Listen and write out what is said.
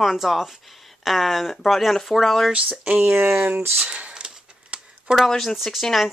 Off. Brought down to $4.69.